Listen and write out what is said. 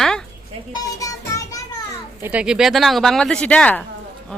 হ্যাঁ? এটা কি বেদনা বাংলাদেশিটা?